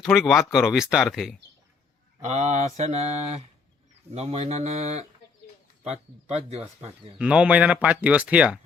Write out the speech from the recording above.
થોડીક વાત કરો વિસ્તારથી. આ છે ને 9 મહિનાને 5 દિવસ, 5 દિવસ. 9 મહિનાના 5 દિવસ થયા.